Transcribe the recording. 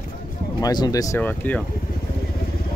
Mais um DCO aqui, ó.